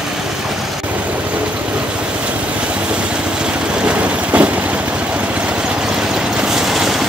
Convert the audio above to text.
(no speech)